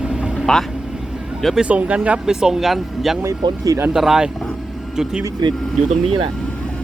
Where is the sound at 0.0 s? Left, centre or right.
Centre.